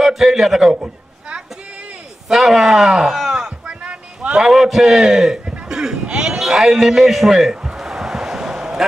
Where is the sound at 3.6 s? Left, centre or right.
Right.